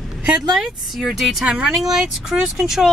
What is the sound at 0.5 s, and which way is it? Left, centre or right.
Speech, centre.